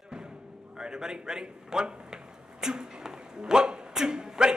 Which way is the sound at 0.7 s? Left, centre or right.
Centre.